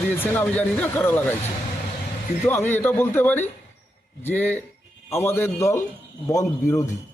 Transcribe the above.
দিয়েছেন, আমি জানি না কারা লাগাইছে, কিন্তু আমি এটা বলতে পারি যে আমাদের দল বন্ধ বিরোধী।